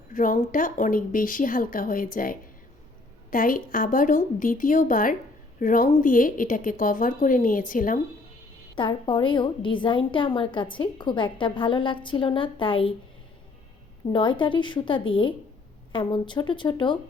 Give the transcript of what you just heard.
রংটা অনেক বেশি হালকা হয়ে যায়। তাই আবারও দ্বিতীয়বার রং দিয়ে এটাকে কভার করে নিয়েছিলাম। তারপরেও ডিজাইনটা আমার কাছে খুব একটা ভালো লাগছিল না, তাই 9 তারের সুতা দিয়ে এমন ছোট ছোট।